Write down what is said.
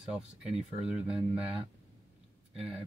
Any further than that. And